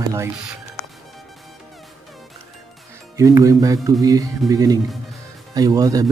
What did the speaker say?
Life. Even going back to the beginning, I was able.